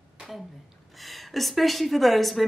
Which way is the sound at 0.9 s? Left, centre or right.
Centre.